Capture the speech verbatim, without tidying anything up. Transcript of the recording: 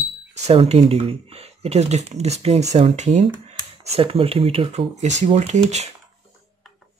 seventeen degree. It is displaying seventeen. Set multimeter to A C voltage.